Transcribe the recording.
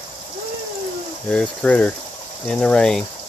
There's Critter in the rain.